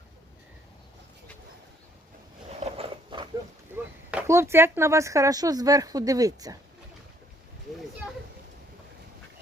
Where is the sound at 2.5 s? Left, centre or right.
Right.